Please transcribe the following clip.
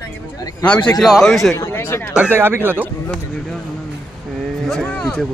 हाँ अभिषेक खिलाओ आप। अभिषेक। अभिषेक आप ही खिला दो। पीछे।